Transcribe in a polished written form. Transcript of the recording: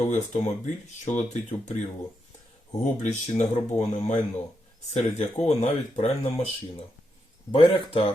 Автомобіль, що летить у прірву, гублячи награбоване майно, серед якого навіть пральна машина. Байрактар.